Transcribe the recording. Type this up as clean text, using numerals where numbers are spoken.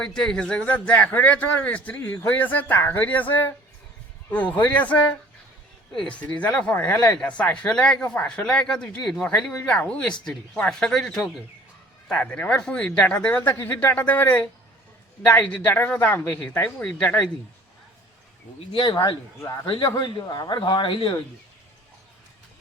ওইটাই এসেছে, দেখো রে তোমার মিস্ত্রি ই হইয়াছে তা করিয়াছে ও হইয়াছে। মিস্ত্রি তাহলে পয়সা লাগে 400 লাগে 500 লাগে দুটি ইট বসাইলি বলবি আমি মিস্ত্রি 500 করে ঠোকে। তাদের আবার পুইর ডাটা দেবে তা কিসের ডাটা দেবে রে? ডাইটির ডাটারও দাম বেশি, তাই পুইর ডাটাই দিই। ওই দিয়াই ভালো, যা হইলে হইলো, আমার ঘর হইলে হইলো।